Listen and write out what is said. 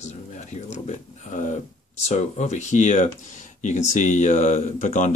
Zoom out here a little bit. So over here, you can see Burgunda